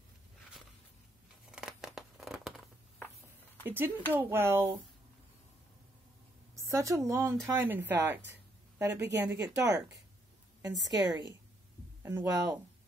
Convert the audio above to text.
It didn't go well such a long time, in fact, that it began to get dark and scary and, well,